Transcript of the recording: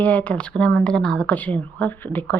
తెలుసుకునే ముందుగా నాదొక రిక్వెస్ట్.